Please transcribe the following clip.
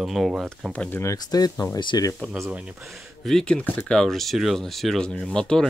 Новая от компании Dynamic State, новая серия под названием Viking, такая уже серьезная, с серьезными моторами.